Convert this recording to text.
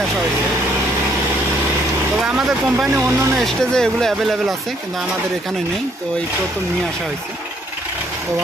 আসা হয়েছে। তবে আমাদের কোম্পানি অন্য অন্য স্টেজে এগুলো অ্যাভেলেবেল আছে, কিন্তু আমাদের এখানে নেই। তো এই প্রথম নিয়ে আসা হয়েছে। তো।